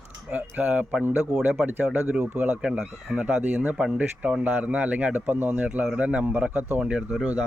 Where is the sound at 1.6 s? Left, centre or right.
Right.